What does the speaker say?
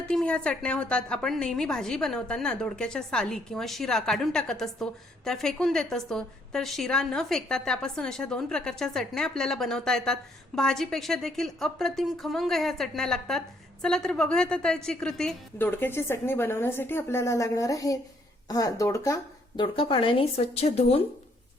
ह्या चटण्या होतात. आपण नेहमी भाजी बनवताना दोडक्याच्या साली किंवा शिरा काढून टाकत असतो, त्या फेकून देत असतो. तर शिरा न फेकता त्यापासून अशा दोन प्रकारच्या चटण्या आपल्याला बनवता येतात. भाजीपेक्षा देखील अप्रतिम खमंग ह्या चटण्या लागतात. चला तर बघूया आता त्याची कृती. दोडक्याची चटणी बनवण्यासाठी आपल्याला लागणार आहे हा दोडका. दोडका पाण्याने स्वच्छ धुवून.